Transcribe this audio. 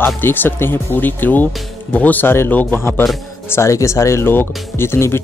आप देख सकते हैं पूरी क्रू, बहुत सारे लोग वहाँ पर, सारे के सारे लोग, जितनी भी।